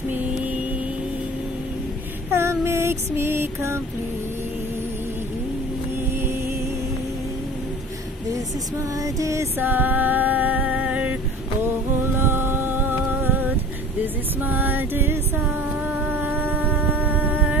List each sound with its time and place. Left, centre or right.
2.3 s female singing: right
9.2 s music: right
9.6 s music: right
10.7 s a sound: right
12.2 s music: right
15.9 s a sound: right